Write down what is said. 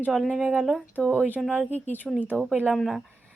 জল নেমে গেল, তো ওই জন্য আর কি কিছু নিতেও পেলাম না।